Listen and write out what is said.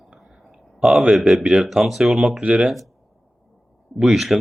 A ve B birer tam sayı olmak üzere bu işlem.